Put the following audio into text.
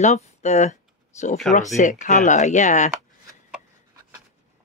Love the sort of russet colour, yeah.